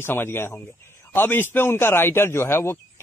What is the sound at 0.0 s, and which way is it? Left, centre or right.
Speech, left.